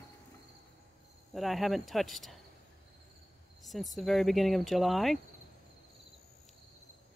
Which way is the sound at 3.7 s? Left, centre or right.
Centre.